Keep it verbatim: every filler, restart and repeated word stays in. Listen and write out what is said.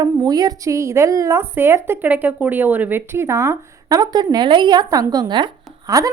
முயற்சி இதெல்லாம் சேர்த்து கிடைக்கக்கூடிய ஒரு வெற்றி தான் நமக்கு நிலையாக தங்குங்க. அதனால்.